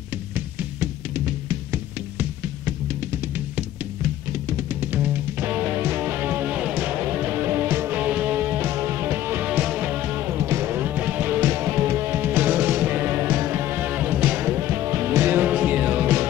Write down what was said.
We'll kill the